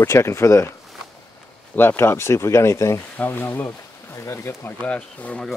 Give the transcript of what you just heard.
We're checking for the laptop, see if we got anything. How we gonna look? I gotta get my glasses. Where are my glasses?